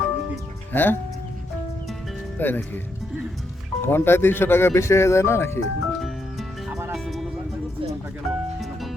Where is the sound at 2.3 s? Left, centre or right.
Left.